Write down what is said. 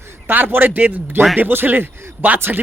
তারপরে ডেপো সেলের বার্থ।